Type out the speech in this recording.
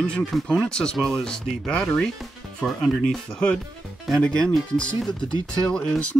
Engine components as well as the battery for underneath the hood. And again, you can see that the detail is